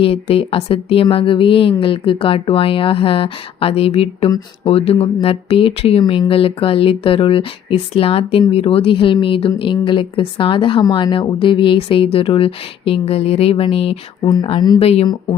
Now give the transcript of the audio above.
அசத்தியத்தை அசத்தியமாகவே எங்களுக்கு காட்டுவாயாக. அதை விட்டும் ஒதுங்கும் நற்பேற்றையும் எங்களுக்கு அள்ளித்தருள். இஸ்லாத்தின் விரோதிகள் மீதும் எங்களுக்கு சாதகமான உதவியை செய்தருள். எங்கள் இறைவனே, உன் அன்பையும்.